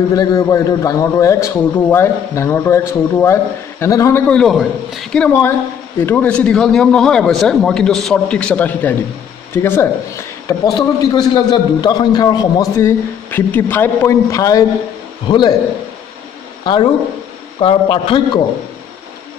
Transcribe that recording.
পেলাই কৰিব পাৰোঁ। এইটো ডাঙৰটো এক্স, সৰুটো ৱাই, ডাঙৰটো এক্স, সৰুটো ৱাই, এনেধৰণে কৰিলেও হয়। কিন্তু মই এইটোও বেছি দীঘল নিয়ম নহয় অৱশ্যে, মই কিন্তু শ্বৰ্ট ট্ৰিক্স এটা শিকাই দিম, ঠিক আছে? এতিয়া প্ৰশ্নটোত কি কৈছিলে যে দুটা সংখ্যাৰ সমষ্টি 55.5 হ'লে আৰু তাৰ পাৰ্থক্য।